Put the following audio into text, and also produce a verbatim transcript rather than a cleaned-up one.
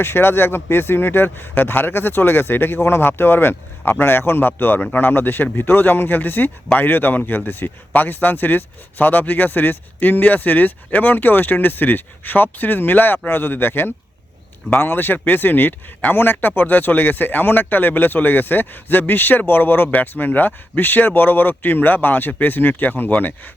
সেরা যে একদম পেস ইউনিটের ধারের কাছে চলে গেছে, এটা কি কখনো ভাবতে পারবেন? আপনারা এখন ভাবতে পারবেন, কারণ আমরা দেশের ভিতরেও যেমন খেলতেছি, বাইরেও তেমন খেলতেছি। Pakistan series, south Africa series, India series, এমনকি West Indies series, সব সিরিজ মিলায় আপনারা যদি দেখেন, বাংলাদেশের পেস ইউনিট এমন একটা পর্যায়ে চলে গেছে, এমন একটা লেভেলে চলে গেছে যে বিশ্বের বড় বড় ব্যাটসম্যানরা, বিশ্বের বড় বড় টিমরা বাংলাদেশের পেস ইউনিটকে এখন গণে।